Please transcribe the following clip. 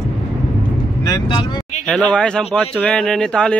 नैनीताल में। Hello guys, हम पहुंच चुके हैं नैनीताल।